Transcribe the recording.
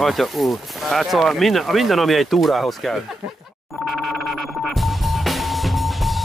Atya, hát szóval minden, ami egy túrához kell.